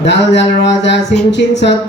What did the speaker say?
দাল জাল র জা সিন শিন সাদ।